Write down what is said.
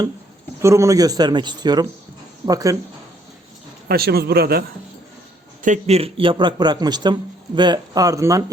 Durumunu göstermek istiyorum. Bakın, aşımız burada. Tek bir yaprak bırakmıştım ve ardından